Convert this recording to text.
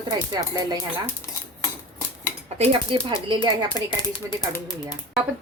राहायचं आपल्याला ह्याला. आता ही आपली भाजलेली आहे, आपण एका डिशमध्ये काढून घेऊया. आपण.